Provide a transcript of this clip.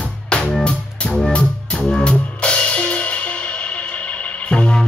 (no speech)